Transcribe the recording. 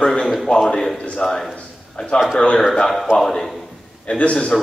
Improving the quality of designs. I talked earlier about quality, and this is a